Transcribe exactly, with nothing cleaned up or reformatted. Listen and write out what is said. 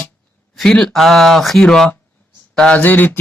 Feel আখিরা, তাজের।